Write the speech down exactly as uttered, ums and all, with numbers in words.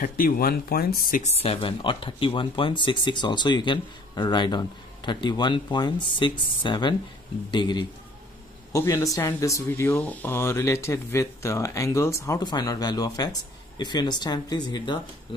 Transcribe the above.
thirty-one point six seven or thirty-one point six six also you can write on thirty-one point six seven degree. Hope you understand this video uh, related with uh, angles, how to find out value of x. If you understand, please hit the